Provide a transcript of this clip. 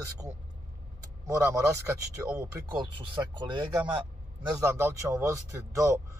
Moramo raskačiti ovu prikolicu sa kolegama. Ne znam da li ćemo voziti do